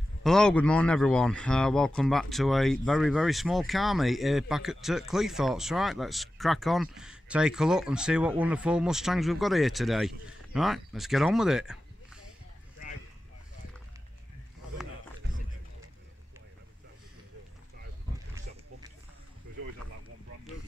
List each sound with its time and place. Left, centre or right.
0.2 s speech: centre